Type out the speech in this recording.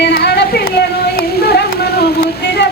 ఆడపిల్లను ఇందురమ్మను బుద్ధి.